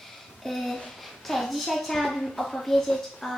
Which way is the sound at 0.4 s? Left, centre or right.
Centre.